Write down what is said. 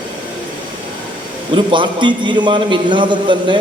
ഒരു പാർട്ടി തീരുമാനമില്ലാതെ തന്നെ.